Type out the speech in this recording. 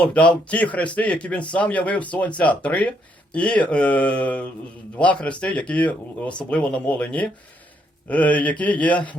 Дав ті хрести, які він сам явив сонця, три, і два хрести, які особливо намолені, які є.